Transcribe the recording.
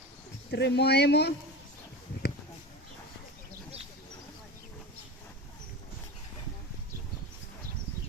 Тримаємо.